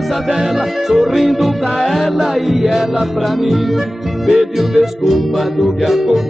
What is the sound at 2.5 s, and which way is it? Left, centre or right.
Music, centre.